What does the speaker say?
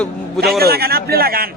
বুঝা বড়। লাগান, আপনি লাগান।